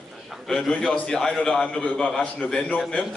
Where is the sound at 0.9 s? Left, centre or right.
Left.